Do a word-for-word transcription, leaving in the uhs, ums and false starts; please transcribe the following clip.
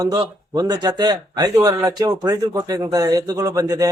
ಒಂದು ಒಂದು ಜೊತೆ ಐದೂವರೆ ಲಕ್ಷ ಪ್ರೈಸ್ ಕೊಟ್ಟಿರ್ತಕ್ಕಂಥ ಎತ್ತುಗಳು ಬಂದಿದೆ.